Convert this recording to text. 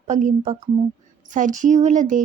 అప్పగింపకుము. సజీవుల.